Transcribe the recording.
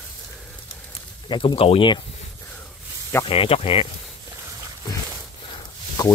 Cái cũng cùi nha. Chót hạ, chót hạ. Cùi.